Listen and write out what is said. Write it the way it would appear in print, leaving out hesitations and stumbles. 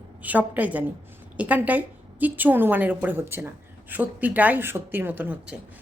সবটাই জানি। এখানটায় কিচ্ছু অনুমানের ওপরে হচ্ছে না, সত্যিটাই সত্যির মতন হচ্ছে।